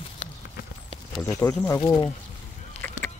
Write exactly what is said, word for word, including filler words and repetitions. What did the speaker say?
덜덜 떨지 말고.